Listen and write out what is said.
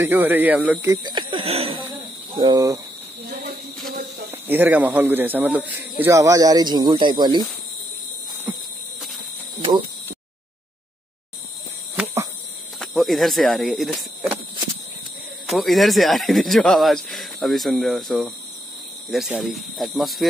हो रही है हम लोग की। तो इधर का माहौल कुछ ऐसा, मतलब ये जो आवाज़ आ रही झींगुर टाइप वाली, वो इधर से आ रही है, इधर से, वो इधर से आ रही थी जो आवाज़ अभी सुन रहे हो। सो इधर से आ रही एटमॉस्फेयर।